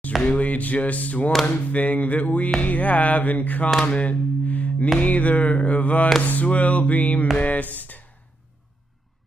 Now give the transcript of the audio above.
There's really just one thing that we have in common. Neither of us will be missed.